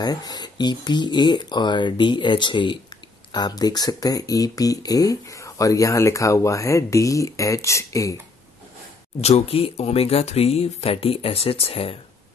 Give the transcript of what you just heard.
है EPA और DHA। आप देख सकते हैं EPA और यहाँ लिखा हुआ है DHA, जो कि omega 3 fatty acids है।